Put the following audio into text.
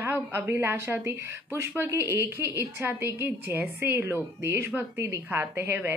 अभिलाषा थी? पुष्प की एक ही इच्छा थी कि जैसे लोग देशभक्ति दिखाते हैं।